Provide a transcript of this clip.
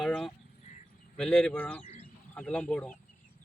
பழம், வெள்ளரி பழம் அதெல்லாம் போடுவோம்.